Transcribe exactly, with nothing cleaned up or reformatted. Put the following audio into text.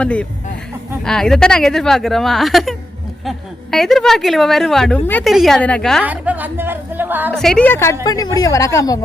வந்து ஆ, இதைத்தான் நாங்க எதிர்பார்க்கிறோமா? நான் எதிர்பார்க்கல இவ வருவான்னு. உண்மையா தெரியாது எனக்கா. செடியை கட் பண்ணி முடிய வரக்காம.